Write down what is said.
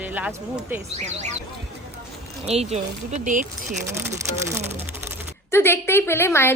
Last মুহূর্তে এসছে। এই যে দুটো দেখছি। তো দেখতেই পেলে মায়ের।